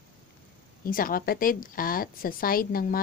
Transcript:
Yung sa kapatid at sa side ng